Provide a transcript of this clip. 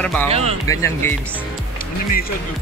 Trabaho, ganyang games. Animation.